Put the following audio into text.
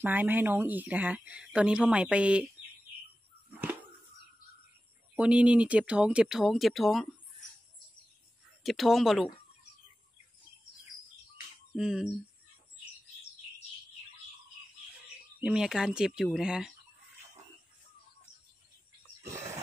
ไม้มาให้น้องอีกนะคะ ตอนนี้พ่อใหม่ไป โอ้นี่นี่นี่เจ็บท้อง เจ็บท้อง เจ็บท้อง เจ็บท้องบ่ลูก ยังมีอาการเจ็บอยู่นะคะ